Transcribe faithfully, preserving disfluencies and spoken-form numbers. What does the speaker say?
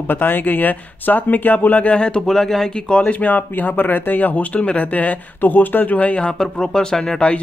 बताई गई है। साथ में क्या बोला गया है, तो बोला गया है कि कॉलेज में आप यहाँ पर रहते हैं या हॉस्टल में रहते हैं तो हॉस्टल जो है यहाँ पर प्रॉपर सैनिटाइज।